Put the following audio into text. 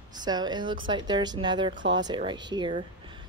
So it looks like there's another closet right here.